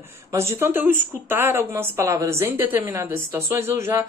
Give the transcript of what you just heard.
Mas de tanto eu escutar algumas palavras em determinadas situações, eu já